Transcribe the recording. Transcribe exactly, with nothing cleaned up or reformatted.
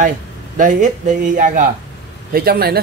Đây, D X D I A G. Thì trong này nó.